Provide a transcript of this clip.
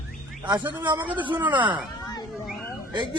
আসো, তুমি আমাকে তো শোনো না। এই যে।